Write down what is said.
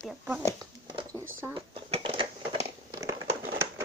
别帮先生。